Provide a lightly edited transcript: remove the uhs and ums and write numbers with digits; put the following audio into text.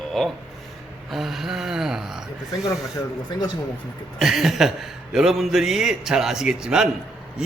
아하. 옆에 센 거랑 같이 해가지고 센 거 집어 먹으면 좋겠다. 여러분들이 잘 아시겠지만.